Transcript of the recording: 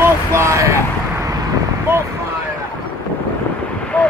More fire! More fire! More.